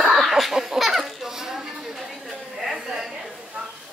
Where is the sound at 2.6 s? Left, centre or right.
Centre.